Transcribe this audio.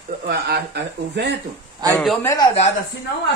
O vento, aí deu melhorada, se não.